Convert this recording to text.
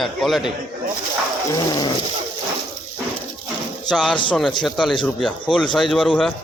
Quality 446 રૂપિયા, ફૂલ size વાળું છે.